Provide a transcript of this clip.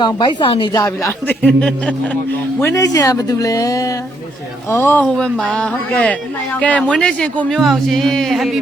ကောင်ဗိုက်စာနေကြပြီလားမွေးနေ့ရှင်ကဘာတူလဲ။အော်ဟိုဘက်မှာဟုတ်ကဲ့ကဲမွေးနေ့ရှင်ကိုမျိုးအောင်ရှင် Happy